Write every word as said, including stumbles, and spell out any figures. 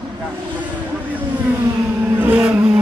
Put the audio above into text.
(no speech)